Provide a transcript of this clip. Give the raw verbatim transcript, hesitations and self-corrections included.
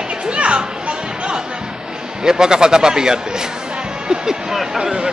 Que poca falta pa pillarte.